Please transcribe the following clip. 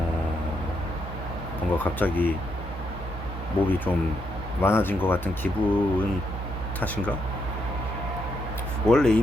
뭔가 갑자기 몹이 좀 많아진 것 같은 기분 탓인가? 원래.